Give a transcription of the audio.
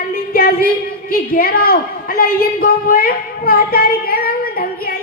લઈને જાસી કે ઘેર આવો. અલા ઈયન કોમ હોય. વાહ, તારી ઘેર આવો ધમકી.